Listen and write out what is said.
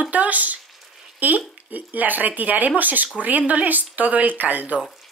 Y las retiraremos escurriéndoles todo el caldo.